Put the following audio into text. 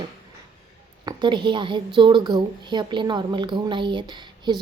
तर हे आहेत जोड गहू, हे आपले नॉर्मल गहू नाही आहेत, हे.